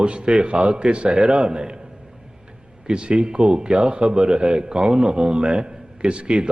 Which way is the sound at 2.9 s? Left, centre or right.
Right.